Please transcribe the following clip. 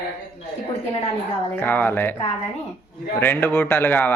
ఇప్పుడు తినడానికి కావాలి. కావాలి. కాదని. రెండు పూటలు కావాలి.